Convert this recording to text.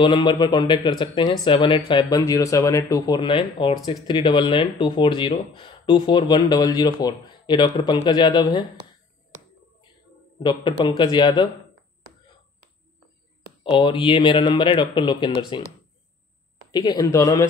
दो नंबर पर कांटेक्ट कर सकते हैं, 7851078249 और 6399240241 004। ये डॉक्टर पंकज यादव हैं, डॉक्टर पंकज यादव, और ये मेरा नंबर है डॉक्टर लोकेंद्र सिंह। ठीक है, इन दोनों में।